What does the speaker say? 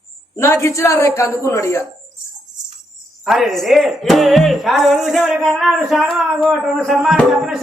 నాకు ఇచ్చిన రెక్క అందుకున్నాడు ఇక. అరే రే, చాలా. సన్మానం.